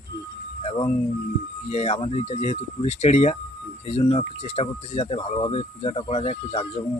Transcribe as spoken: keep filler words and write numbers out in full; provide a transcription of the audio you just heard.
এবং ইয়ে আমাদের এটা যেহেতু টুরিস্ট এরিয়া, সেই জন্য একটু চেষ্টা করতেছি যাতে ভালোভাবে পূজাটা করা যায়, একটু জাঁকজমক।